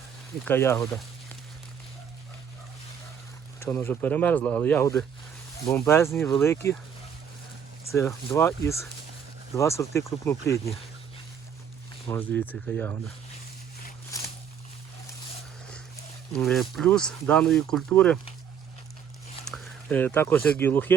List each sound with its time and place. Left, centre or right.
0.4 s speech: centre
3.6 s speech: centre
7.9 s speech: centre
12.0 s speech: centre
14.1 s a sound: centre
16.3 s speech: centre
19.5 s speech: centre